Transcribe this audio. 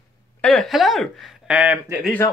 Anyway, hello! These aren't